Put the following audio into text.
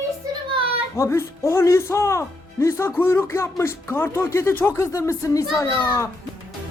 Bir sürü var. Abi, o Nisa. Nisa kuyruk yapmış. Karton keti çok kızdırmışsın Nisa ya.